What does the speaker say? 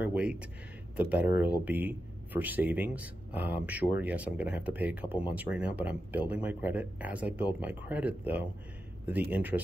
I wait, the better it'll be for savings. Sure, yes, I'm going to have to pay a couple months right now, but I'm building my credit. As I build my credit, though, the interest